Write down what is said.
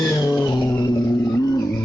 (no speech)